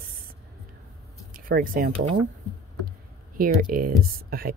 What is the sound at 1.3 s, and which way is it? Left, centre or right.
Speech, right.